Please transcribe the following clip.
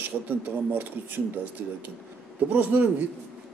Աշխատեն տղամարդկություն դաստիարակեն։ Դպրոցներում։